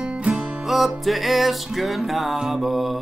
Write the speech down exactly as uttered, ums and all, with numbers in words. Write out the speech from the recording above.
Up to Escanaba.